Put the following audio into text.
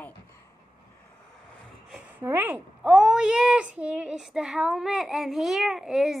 Alright. Oh yes, here is the helmet and here is